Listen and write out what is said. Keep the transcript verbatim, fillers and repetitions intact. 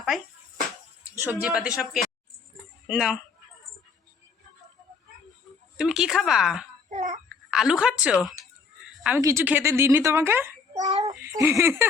পাই সবজিপাতি সব কেটে নাও। তুমি কি খাবা? আলু খাচ্ছ? আমি কিছু খেতে দিইনি তোমাকে।